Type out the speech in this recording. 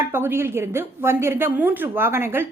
பகுதியில் இருந்து வந்திருந்த 3 வாகனங்கள்.